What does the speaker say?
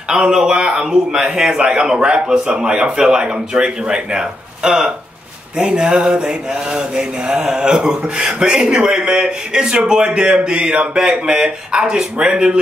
I don't know why I move my hands like I'm a rapper or something. Like I feel like I'm Draking right now. They know, they know, they know. But anyway, man, it's your boy Damn D, and I'm back, man. I just randomly